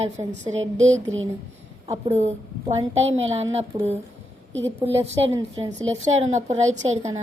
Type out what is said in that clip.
Friends, red green. అప్పుడు one time ఇలా అన్నప్పుడు ఇది ఇప్పుడు లెఫ్ట్ సైడ్ ఉంది friends. Left side ఉన్నప్పుడు రైట్ సైడ్ కన్నా.